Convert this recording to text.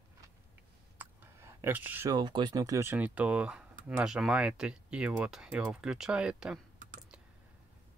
Якщо в когось не включений, то нажимаєте і от його включаєте.